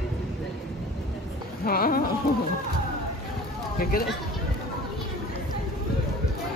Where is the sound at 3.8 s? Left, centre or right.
Left.